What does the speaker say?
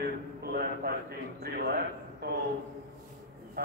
Lap, I think 3 laps. So.